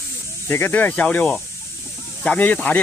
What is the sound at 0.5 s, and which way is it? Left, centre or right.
Speech, left.